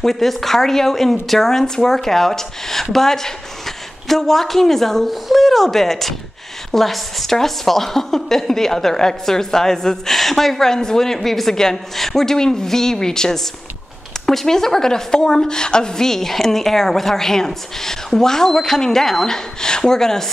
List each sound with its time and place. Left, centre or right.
0.0 s a woman's voice: centre
5.1 s a woman's voice: centre
10.1 s a woman's voice: centre
10.7 s speech: centre
11.1 s a woman's voice: centre